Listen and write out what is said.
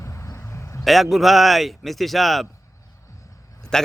এই আকবর ভাই, মিস্ত্রি সাহেব।